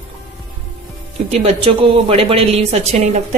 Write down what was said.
क्योंकि बच्चों को वो बड़े बड़े लीव्स अच्छे नहीं लगते।